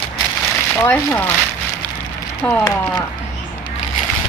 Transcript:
โอ้ยห่อ